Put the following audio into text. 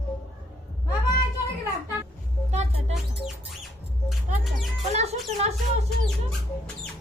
বাবা, চলে গেলাম। Tata tata tata. চলে আসো, চলে আসো, আসো আসো।